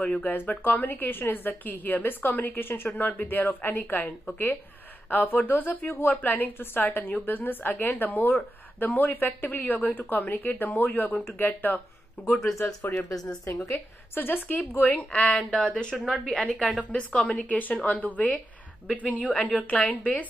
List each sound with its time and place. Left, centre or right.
0.0 s a woman's voice: left
0.3 s speech: left
5.1 s speech: left
12.8 s a woman's voice: left
13.5 s a woman's voice: left
13.7 s a woman's voice: left
15.2 s a woman's voice: centre
17.5 s a woman's voice: left